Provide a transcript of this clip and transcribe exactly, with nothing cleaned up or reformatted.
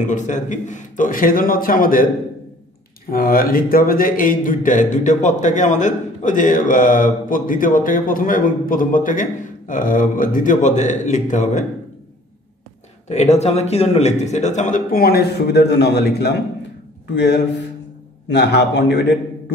করছে আর কি। তো সেই জন্য হচ্ছে আমাদের লিখতে হবে যে এই দুইটা দুইটা পদটাকে আমাদের ওই যে দ্বিতীয় পদটাকে প্রথমে এবং প্রথম পদটাকে দ্বিতীয় পদে লিখতে হবে। তো এটা হচ্ছে আমরা কী জন্য লিখতেছি, এটা হচ্ছে আমাদের প্রমাণের সুবিধার জন্য আমরা লিখলাম টুয়েলভ না half one divided.